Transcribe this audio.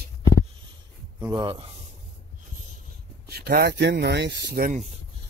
But she packed in nice. Then